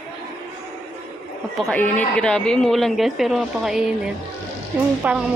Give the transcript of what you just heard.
Napakainit. Grabe, umuulan guys, pero napakainit. Yung parang